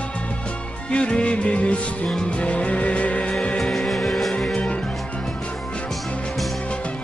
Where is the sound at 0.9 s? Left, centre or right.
Left.